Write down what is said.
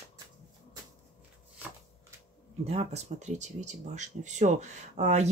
Да, посмотрите, видите, башню. Все.